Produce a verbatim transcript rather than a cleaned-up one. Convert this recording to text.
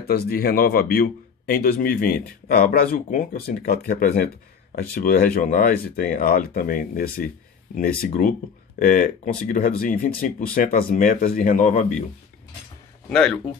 De RenovaBio em dois mil e vinte. Ah, a Brasilcon, que é o sindicato que representa as distribuidoras regionais e tem a Ale também nesse, nesse grupo, é, conseguiram reduzir em vinte e cinco por cento as metas de RenovaBio. Nélio, o